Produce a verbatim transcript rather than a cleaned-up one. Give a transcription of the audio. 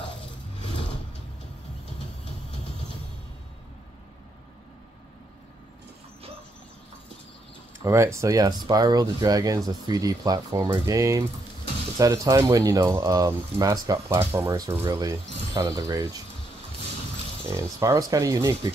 Alright, so yeah, Spyro the Dragon is a three D platformer game. It's at a time when, you know, um, mascot platformers were really kind of the rage. And Spyro's kind of unique.